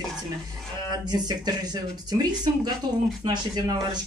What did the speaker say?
Один сектор вот этим рисом готовым в нашей зерноварочке.